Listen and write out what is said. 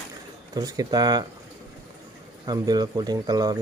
Terus kita ambil kuning telur.